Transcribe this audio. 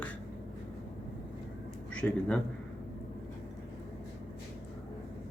Bu şekilde.